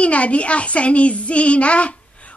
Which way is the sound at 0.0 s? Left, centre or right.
Left.